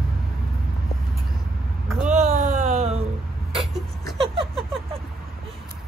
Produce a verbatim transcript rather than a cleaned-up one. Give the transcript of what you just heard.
Whoa!